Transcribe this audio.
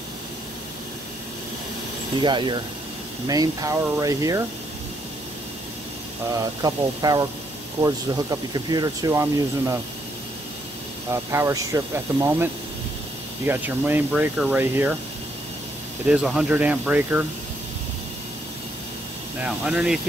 You got your main power right here. A couple power cords to hook up your computer to. I'm using a power strip at the moment. You got your main breaker right here. It is a 100 amp breaker. Now underneath